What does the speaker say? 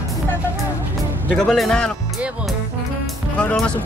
Jaga bale nah. Iya, Bos. Kalau udah masuk.